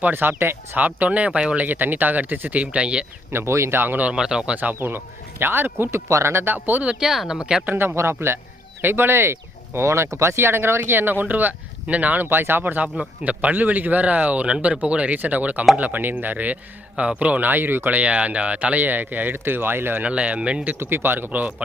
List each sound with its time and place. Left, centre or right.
0.0 s speech: right
0.8 s speech: right
1.6 s speech: right
3.3 s speech: right
3.8 s speech: right
4.1 s speech: centre
4.5 s speech: right
4.8 s speech: right
7.0 s speech: centre
7.6 s speech: right
7.9 s speech: right
20.1 s speech: right
20.7 s speech: right